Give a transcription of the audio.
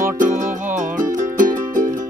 Natabar.